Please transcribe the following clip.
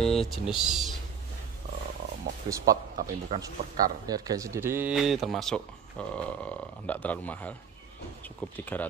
Ini jenis mobil sport tapi bukan supercar. Harganya sendiri termasuk tidak terlalu mahal, cukup 300.